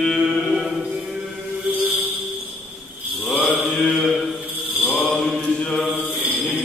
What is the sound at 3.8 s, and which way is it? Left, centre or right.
Mantra, centre.